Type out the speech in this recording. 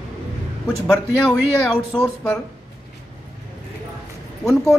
कुछ भर्तियां हुई है आउटसोर्स पर, उनको।